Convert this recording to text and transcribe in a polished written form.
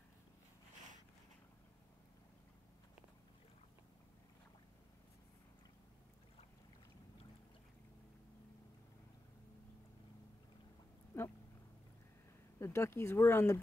The duckies were on the